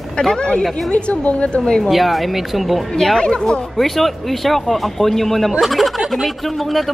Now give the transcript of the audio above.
Ah, di ba you made sumbong na to my mom? Yeah, I made sumbong. Yeah, we're so ako, ang konyo mo na. You made sumbong na to.